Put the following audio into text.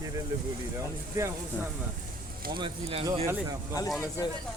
Kelinli bo'linglar. Juda ham xursandman. Omadinglarni bersin, Xudo xohlasa.